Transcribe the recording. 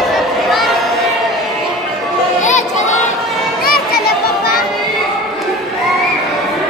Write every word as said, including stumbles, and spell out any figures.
Échale, échale, papá.